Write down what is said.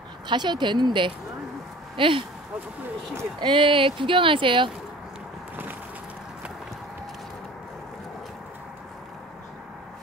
가셔도 되는데. 예. 예, 구경하세요.